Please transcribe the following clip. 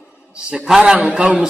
Sekarang kaum